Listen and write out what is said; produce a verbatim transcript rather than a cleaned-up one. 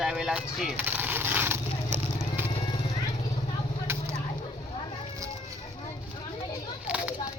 આવેલા છીએ.